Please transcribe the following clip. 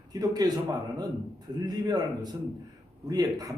기독교에서 말하는 들림이라는 것은 우리의